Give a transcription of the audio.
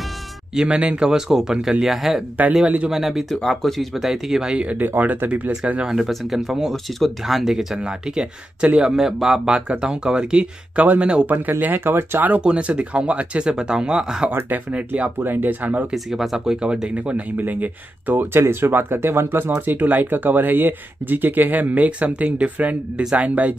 ये मैंने इन कवर्स को ओपन कर लिया है। पहले वाली जो मैंने अभी तो आपको चीज़ बताई थी कि भाई ऑर्डर तभी प्लेस करना जब 100% कंफर्म हो, उस चीज़ को ध्यान दे के चलना, ठीक है। चलिए अब मैं बात करता हूँ कवर की। कवर मैंने ओपन कर लिया है, कवर चारों कोने से दिखाऊंगा, अच्छे से बताऊंगा और डेफिनेटली आप पूरा इंडिया छान मारो, किसी के पास आपको ये कवर देखने को नहीं मिलेंगे। तो चलिए इस पर बात करते हैं। OnePlus Nord CE 2 Lite का कवर है ये, GKK है, make something different design by।